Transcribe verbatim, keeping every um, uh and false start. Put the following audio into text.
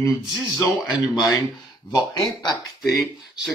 Nous disons à nous-mêmes va impacter ce